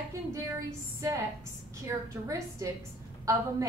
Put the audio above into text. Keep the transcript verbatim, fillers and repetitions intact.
Secondary sex characteristics of a male.